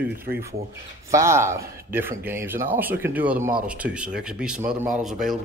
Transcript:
2, 3, 4, 5 different games. And I also can do other models too. So there could be some other models available.